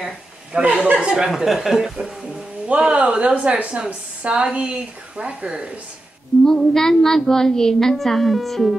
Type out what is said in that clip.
Got a little distracted. Whoa, those are some soggy crackers. म उडानमा girl हेर्न चाहन्छु।